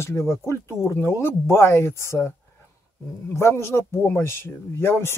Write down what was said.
Культурно, улыбается. Вам нужна помощь, я вам все.